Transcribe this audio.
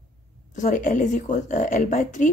Sorry, L is equal L by 3.